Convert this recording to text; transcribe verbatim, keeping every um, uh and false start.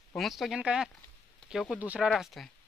पहुँच तो गए का यार, क्यों कुछ दूसरा रास्ता है।